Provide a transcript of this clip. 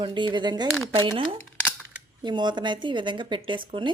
ఈ విధంగా ఈ పైన ఈ మూతనైతే ఈ విధంగా పెట్టేసుకొని.